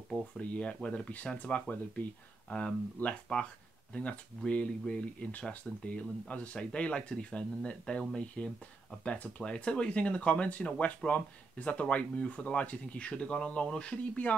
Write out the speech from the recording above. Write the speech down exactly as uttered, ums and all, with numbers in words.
Football for a year, whether it be centre-back, whether it be um, left-back. I think that's really, really interesting deal. And as I say, they like to defend, and they'll make him a better player. Tell me what you think in the comments. You know, West Brom, is that the right move for the lad? Do you think he should have gone on loan, or should he be